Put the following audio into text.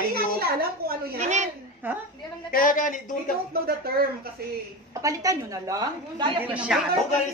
Hindi nga nila alam kung ano yan. Ha? Kaya gani, doon ka. They don't know the term kasi. Palitan nyo na lang. Daya Hindi masyado.